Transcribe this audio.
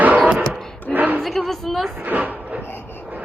Birbirimizi kafasınız.